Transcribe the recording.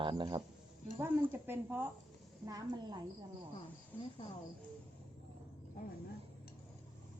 านนะครับ หรือว่ามันจะเป็นเพราะน้ำมันไหลตลอด ค่ะไม่คาว อร่อยมาก